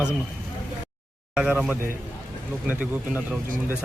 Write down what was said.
आगारामध्ये लोकनेते गोपीनाथरावजी मुंडे.